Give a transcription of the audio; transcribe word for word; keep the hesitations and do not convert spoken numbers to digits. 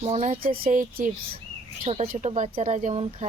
মনে হচ্ছে সেই চিপস, ছোট ছোট বাচ্চারা যেমন খায়।